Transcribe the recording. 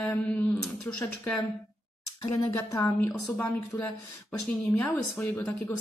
troszeczkę renegatami, osobami, które właśnie nie miały swojego takiego